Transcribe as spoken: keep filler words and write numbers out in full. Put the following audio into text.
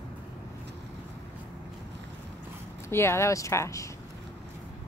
Yeah, that was trash.